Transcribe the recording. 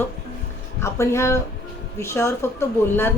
आपण ह्या विषयावर फक्त बोलणार.